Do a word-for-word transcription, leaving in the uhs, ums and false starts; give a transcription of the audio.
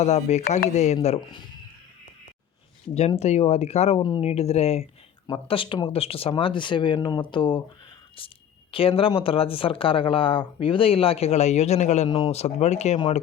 ಬೇಕಾಗಿದೆ ಎಂದರು. ಜನತೆಯು ಅಧಿಕಾರವನ್ನು ನೀಡಿದರೆ ಮತ್ತಷ್ಟು ಮತ್ತಷ್ಟು ಸಮಾಜ ಸೇವೆಯನ್ನು ಮತ್ತು ಕೇಂದ್ರ ಮತ್ತು ರಾಜ್ಯ ಸರ್ಕಾರಗಳ ವಿವಿಧ ಇಲಾಖೆಗಳ ಯೋಜನೆಗಳನ್ನು ಸದ್ಬಳಕೆ ಮಾಡಿ.